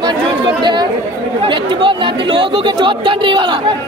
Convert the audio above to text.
చూసుకుంటే పెట్టుబడి అంటే లోకుగా చూస్తాండ్రి ఇవాళ.